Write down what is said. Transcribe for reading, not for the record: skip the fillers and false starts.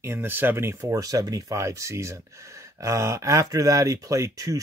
in the 74-75 season. After that, he played 2